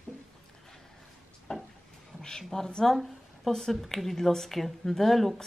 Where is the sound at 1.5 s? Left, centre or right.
Centre.